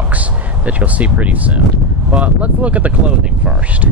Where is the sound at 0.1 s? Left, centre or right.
Right.